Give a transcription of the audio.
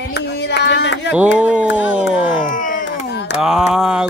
Oh. Ah.